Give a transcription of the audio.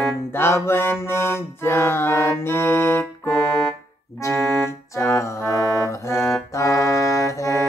वृंदावन जाने को जी चाहता है।